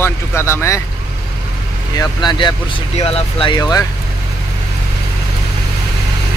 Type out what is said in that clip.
पहुंच चुका था मैं। ये अपना जयपुर सिटी वाला फ्लाईओवर।